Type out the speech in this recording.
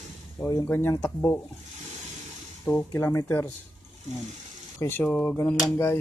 So yung kanyang takbo 2 kilometers. Yan. Okay, so ganun lang guys.